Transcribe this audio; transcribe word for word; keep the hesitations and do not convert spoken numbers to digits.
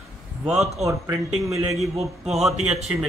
Work और printing मिलेगी वो बहुत ही अच्छी मिलेगी।